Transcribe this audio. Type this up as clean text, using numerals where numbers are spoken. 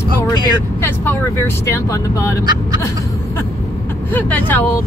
Paul Revere has Paul Revere stamp on the bottom. That's how old.